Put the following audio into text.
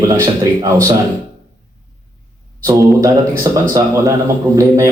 Lang siya 3,000. So, darating sa bansa, wala namang problema.